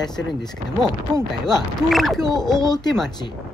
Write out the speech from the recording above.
するんですけども、今回は東京大手町。